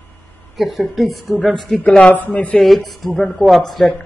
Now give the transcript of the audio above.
कि 50 स्टूडेंट्स की क्लास में से एक स्टूडेंट को आप सिलेक्ट।